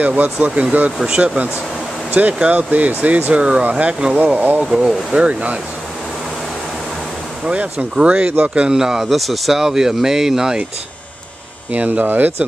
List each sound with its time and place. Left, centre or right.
0.0 s speech: right
4.2 s speech: right
4.6 s speech: centre
7.4 s speech: centre
8.6 s speech: centre
11.7 s speech: right